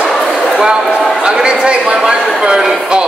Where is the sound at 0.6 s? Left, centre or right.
Right.